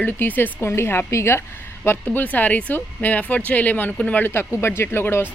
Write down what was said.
తీసేసుకోండి హ్యాపీగా. వర్తబుల్ శారీస్, మేము ఎఫోర్డ్ చేయలేము అనుకున్న వాళ్ళు తక్కువ బడ్జెట్లో కూడా వస్తుంది.